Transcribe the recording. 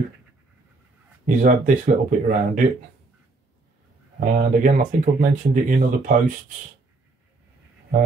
is add this little bit around it. And again, I think I've mentioned it in other posts.